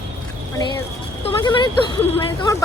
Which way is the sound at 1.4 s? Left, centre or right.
Centre.